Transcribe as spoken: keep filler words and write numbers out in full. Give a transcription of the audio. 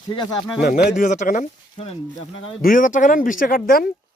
ঠিক আছে, আপনাকে নেন, নেন, দুই হাজার টাকা নেন। শোনেন, আপনাকে আমি দুই হাজার টাকা নেন, বিশ টাকা দেন।